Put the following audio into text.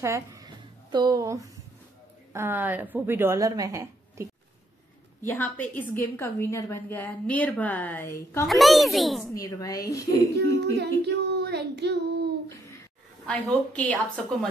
है तो वो भी डॉलर में है, ठीक। यहाँ पे इस गेम का विनर बन गया निर्भय। Congratulations Nirbhay. Thank you, thank you, thank you. I hope कि आप सबको।